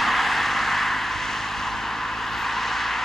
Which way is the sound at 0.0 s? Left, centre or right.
Centre.